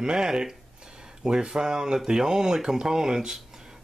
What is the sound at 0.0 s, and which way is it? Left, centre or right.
Speech, centre.